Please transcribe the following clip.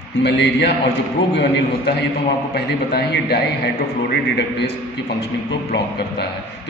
Malaria. और जो प्रोगुआनिल होता है ये तो हम आपको पहले बताएं, ये डाईहाइड्रोफोलेट रिडक्टेज की फंक्शनिंग को ब्लॉक करता है। तो